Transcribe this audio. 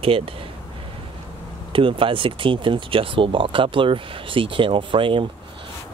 Kit, 2 5/16 inch adjustable ball coupler, C-channel frame.